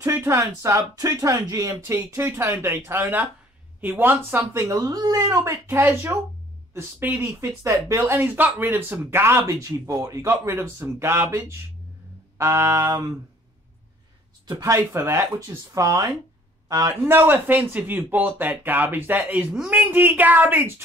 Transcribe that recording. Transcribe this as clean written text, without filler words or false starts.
Two-tone sub, two-tone GMT, two-tone Daytona. He wants something a little bit casual. The Speedy fits that bill, and he's got rid of some garbage he bought. He got rid of some garbage to pay for that, which is fine. No offense if you've bought that garbage. That is minty garbage.